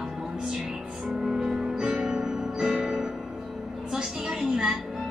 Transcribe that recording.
Warm streets. そして夜には。